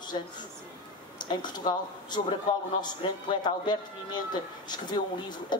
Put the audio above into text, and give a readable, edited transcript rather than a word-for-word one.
Anos em Portugal, sobre a qual o nosso grande poeta Alberto Pimenta escreveu um livro.